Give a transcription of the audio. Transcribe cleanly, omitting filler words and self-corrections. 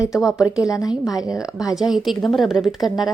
इथं वापर केला नाही. भाज्या आहे ते एकदम रबरबीत करणार.